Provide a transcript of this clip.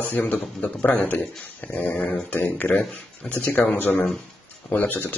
Ją do pobrania tej gry. Co ciekawe, możemy ulepszyć.